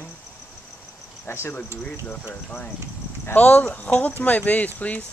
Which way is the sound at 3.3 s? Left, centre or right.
Left.